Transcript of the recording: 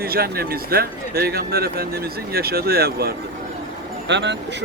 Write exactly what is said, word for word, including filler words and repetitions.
Hatice annemizle Peygamber Efendimizin yaşadığı ev vardı. Hemen şu